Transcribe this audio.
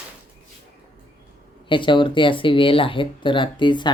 ह्याच्यावरती असे वेल आहेत. तर आत्ती.